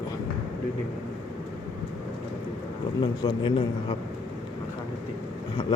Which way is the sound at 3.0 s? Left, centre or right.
Centre.